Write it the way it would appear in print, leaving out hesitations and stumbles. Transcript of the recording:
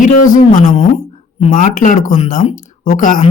ఈరోజు మనము మాట్లాడుకుందాం ఒక.